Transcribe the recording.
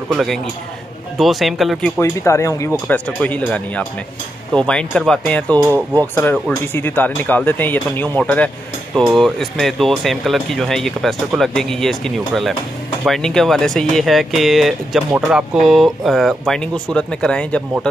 को लगेंगी। दो सेम कलर की कोई भी तारें होंगी वो कैपेसिटर को ही लगानी है आपने। तो वाइंड करवाते हैं तो वो अक्सर उल्टी सीधी तारें निकाल देते हैं। ये तो न्यू मोटर है तो इसमें दो सेम कलर की जो है ये कैपेसिटर को लग जाएंगी, ये इसकी न्यूट्रल है। वाइंडिंग के हवाले से ये है कि जब मोटर आपको वाइंडिंग उस सूरत में कराएं जब मोटर।